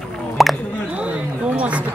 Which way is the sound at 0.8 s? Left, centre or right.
Centre.